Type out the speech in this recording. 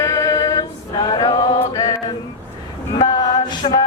Z narodem. Marsz.